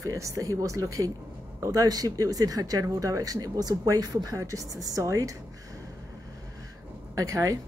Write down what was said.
Obvious that he was looking, although it was in her general direction, it was away from her, just to the side. Okay.